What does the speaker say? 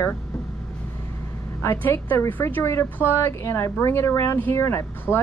I take the refrigerator plug and I bring it around here and I plug